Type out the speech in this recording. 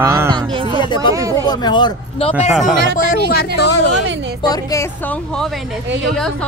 También sí, el de Papi Fútbol mejor. No, pero no van a poder jugar todos, porque son jóvenes. Y ellos son